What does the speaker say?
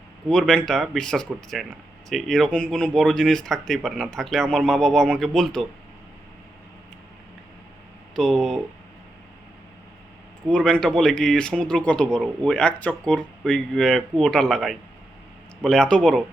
কুয়োর ব্যাঙটা বিশ্বাস করতে চায় না যে এরকম কোনো বড় জিনিস থাকতেই পারে না, থাকলে আমার মা বাবা আমাকে বলতো। তো কুয়োর ব্যাঙটা বলে কি, সমুদ্র কত বড়? ও এক চক্কর ওই কুয়োটা লাগায়, বলে এত বড়।